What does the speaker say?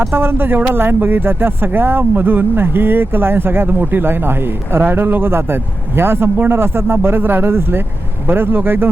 आतापर्यंत जेवढ्या लाईन बघितल्या त्या सगळ्यामधून ही एक लाईन सगळ्यात मोठी लाईन आहे. रायडर लोक जात आहेत. ह्या संपूर्ण रस्त्यात ना बरेच रायडर दिसले, बरेच लोक एकदम.